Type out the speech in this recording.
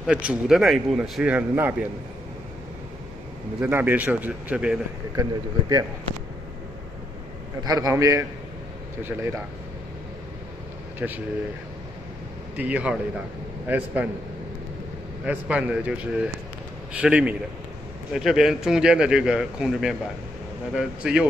那主的那一部呢，实际上是那边的，我们在那边设置，这边呢也跟着就会变化。那它的旁边就是雷达，这是第一号雷达 S band，S band 就是10厘米的。那这边中间的这个控制面板，那它最右。